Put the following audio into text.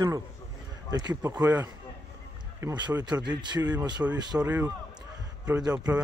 Ekipa koja ima svoju tradiciju, ima svoju istoriju. Prvi deo prvenstva.